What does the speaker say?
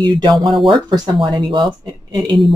You don't want to work for someone anymore.